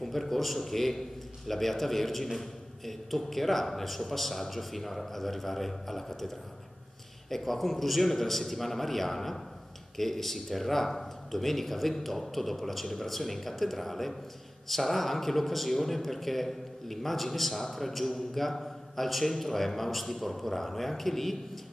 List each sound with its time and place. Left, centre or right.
0.0 s a man's voice: centre